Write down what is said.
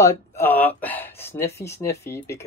But sniffy sniffy, because